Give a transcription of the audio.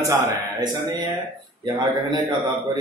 चाह रहे हैं, ऐसा नहीं है। यहाँ कहने का तात्पर्य।